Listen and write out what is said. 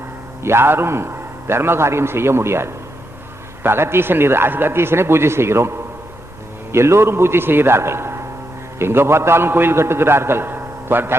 யாரும் தர்மகாரியம் செய்ய முடியாது. இப்போ அகத்தீசனை பூஜை செய்கிறோம், எல்லோரும் பூஜை செய்கிறார்கள், எங்கே பார்த்தாலும் கோயில் கட்டுகிறார்கள்.